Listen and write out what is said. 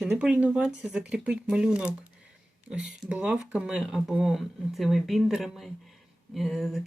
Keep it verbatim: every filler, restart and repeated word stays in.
Не полінуватися, закріпити малюнок ось булавками або цими біндерами.